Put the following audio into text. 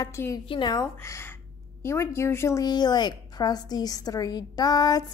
You would usually like press these three dots.